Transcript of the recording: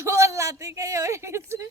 লাতে খাই হয়ে গেছে।